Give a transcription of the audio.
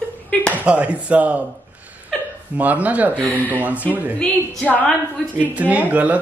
भाई साहब मारना चाहते हो तुम तो मानसी मुझे। इतनी जान पूछ के इतनी गलत।